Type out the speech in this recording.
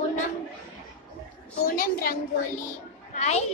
Onam Rangoli. I.